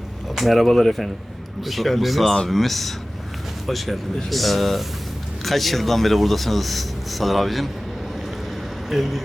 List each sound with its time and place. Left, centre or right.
0.3 s speech: centre
8.9 s speech: centre